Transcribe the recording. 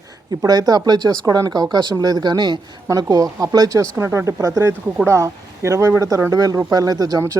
ఇప్పుడైతే అప్లై చేసుకోవడానికి అవకాశం లేదు, కానీ మనకు అప్లై చేసుకున్నటువంటి ప్రతి రైతుకు కూడా 20 విడత 2000 రూపాయలనైతే జమ.